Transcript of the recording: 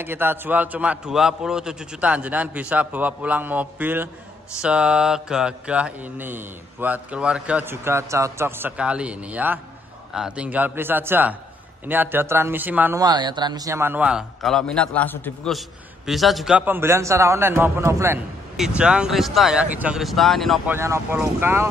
Kita jual cuma 27 juta, jenengan bisa bawa pulang mobil segagah ini. Buat keluarga juga cocok sekali ini ya. Nah, tinggal beli saja. Ini ada transmisi manual ya, transmisinya manual. Kalau minat langsung dibungkus. Bisa juga pembelian secara online maupun offline. Kijang Krista ya, Kijang Krista ini nopolnya nopol lokal.